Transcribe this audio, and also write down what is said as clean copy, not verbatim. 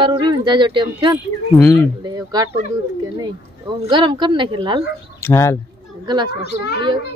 સારું રહ્યું ને, જાજો ટેમ થયો ને. એટલે ઘાટું દૂધ કે નહીં, આમ ગરમ કરી નાખે લાલ. હાલ. ગ્લાસમાં થોડુંક લઈ.